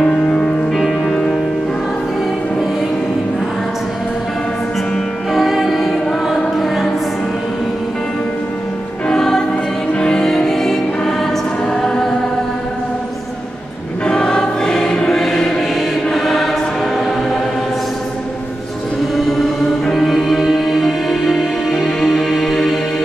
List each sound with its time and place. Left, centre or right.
0.0 s music: centre
0.7 s music: centre
5.3 s music: centre
9.0 s music: centre
14.0 s choir: centre
19.9 s music: centre